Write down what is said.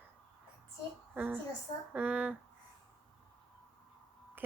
됐지? 응. 찍었어? 응.